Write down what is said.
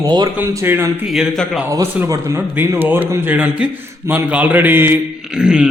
Overcome చేయడానికి ఏదైతే అక్కడ అవస్థలు పడుతున్నారో దీన్ని ఓవర్కమ్ చేయడానికి మనకు ఆల్రెడీ.